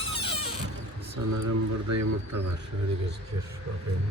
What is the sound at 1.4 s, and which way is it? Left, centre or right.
Speech, right.